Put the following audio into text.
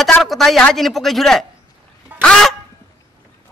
ତାର କଥା ଇହାଚିନି ପକେଇଛୁ ରେ। ଆଁ?